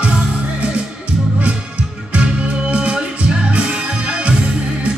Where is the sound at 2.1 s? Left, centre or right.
Right.